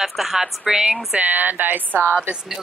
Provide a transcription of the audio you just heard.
Left the hot springs and I saw this new